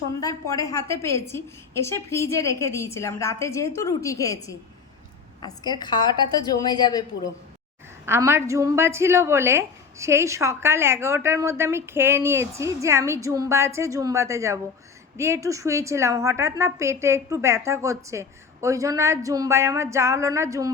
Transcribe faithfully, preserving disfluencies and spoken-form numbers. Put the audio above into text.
সন্ধ্যার পরে হাতে পেয়েছি, এসে ফ্রিজে রেখে দিয়েছিলাম, রাতে যেহেতু রুটি খেয়েছি। আজকের খাওয়াটা তো জমে যাবে পুরো। আমার জুম্বা ছিল বলে সেই সকাল এগারোটার মধ্যে আমি খেয়ে নিয়েছি যে আমি জুম্বা আছে জুম্বাতে যাব। দিয়ে একটু শুয়েছিলাম, হঠাৎ না পেটে একটু ব্যথা করছে, ওই জন্য আর জুম্বায় আমার যাওয়া হলো না। জুম্বা।